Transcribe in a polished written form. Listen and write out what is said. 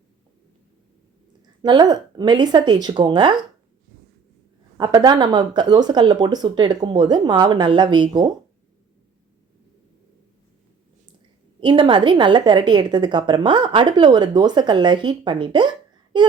நல்லா மெலிசாக தேய்ச்சிக்கோங்க. அப்போ தான் நம்ம தோசைக்கல்லில் போட்டு சுட்டு எடுக்கும்போது மாவு நல்லா வேகும். இந்த மாதிரி நல்லா திரட்டி எடுத்ததுக்கப்புறமா அடுப்பில் ஒரு தோசைக்கல்லை ஹீட் பண்ணிவிட்டு இதில்